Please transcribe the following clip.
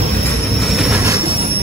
(no speech)